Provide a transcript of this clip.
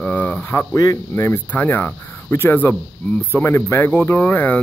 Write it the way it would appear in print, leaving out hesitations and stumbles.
hot wig name is Tanya, which has so many back odor.